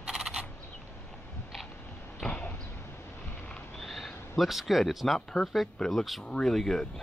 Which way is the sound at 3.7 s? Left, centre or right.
Centre.